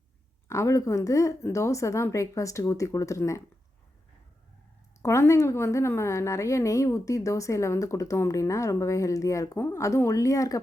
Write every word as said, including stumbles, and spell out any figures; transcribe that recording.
அவளுக்கு வந்து தோசை தான் பிரேக்ஃபாஸ்ட்டுக்கு ஊற்றி கொடுத்துருந்தேன். குழந்தைங்களுக்கு வந்து நம்ம நிறைய நெய் ஊற்றி தோசையில் வந்து கொடுத்தோம் அப்படின்னா ரொம்பவே ஹெல்த்தியாக இருக்கும். அதுவும் ஒல்லியாக இருக்க.